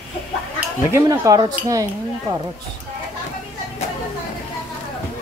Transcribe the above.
Lagyan mo ng carrots na eh. Ano ng carrots?